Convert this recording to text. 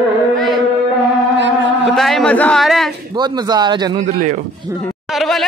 बताए, मजा आ रहा है? बहुत मजा आ रहा है जानू, उधर ले आओ। घर वाले।